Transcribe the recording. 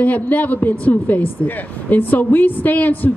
Have never been two-faced. Yes. And so we stand.